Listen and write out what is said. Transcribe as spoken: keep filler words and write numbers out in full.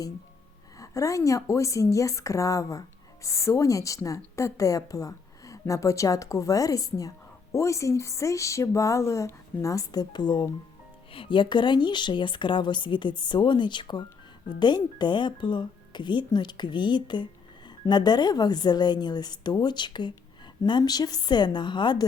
Рання осінь яскрава, сонячна та тепла. На початку вересня осінь все ще балує нас теплом. Як і раніше, яскраво світить сонечко, вдень тепло, квітнуть квіти, на деревах зелені листочки. Нам ще все нагадує.